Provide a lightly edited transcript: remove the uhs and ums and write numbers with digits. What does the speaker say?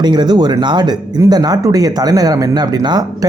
அப்படிங்கிறது ஒரு நாடு. இந்த நாட்டுடைய தலைநகரம் என்ன அப்படின்னா